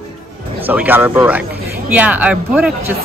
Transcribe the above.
So we got our burek. Yeah, our burek just